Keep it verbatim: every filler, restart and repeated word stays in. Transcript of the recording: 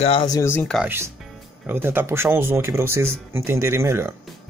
Garras e os encaixes. Eu vou tentar puxar um zoom aqui para vocês entenderem melhor.